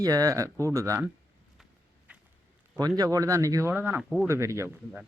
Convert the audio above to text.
கூடு தான், கொஞ்சம் கோழி தான் நிற்கிது போல, ஆனால் கூடு பெரிய கூடு தான்.